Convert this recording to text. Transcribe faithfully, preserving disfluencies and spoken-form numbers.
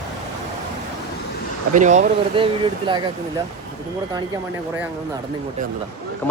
അപ്പം ഇനി ഓവർ വെറുതെ വീഡിയോ എടുത്ത് ലാഗാക്കുന്നില്ല. ഇതും കൂടെ കാണിക്കാൻ വേണ്ടി ഞാൻ കുറേ അങ്ങ് നടന്ന് ഇങ്ങോട്ട് വന്നതാണ്.